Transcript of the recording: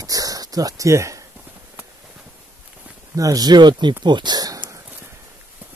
To ti je naš životni put.